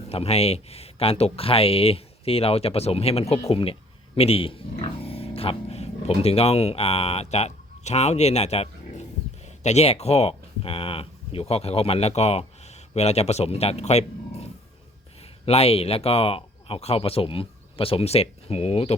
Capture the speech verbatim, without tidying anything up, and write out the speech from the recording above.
ทำให้การตกไข่ที่เราจะผสมให้มันควบคุมเนี่ยไม่ดี ครับ ผมถึงต้องอาจะเช้าเย็นอาจจะจะแยกคอกอ่าอยู่คอกใครคอกมันแล้วก็เวลาจะผสมจะค่อย ไล่แล้วก็เอาเข้าผสมผสมเสร็จหมูตัว